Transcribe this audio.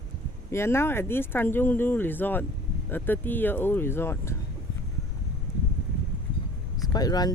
We are now at this Tanjung Rhu Resort, a 30-year-old resort. It's quite run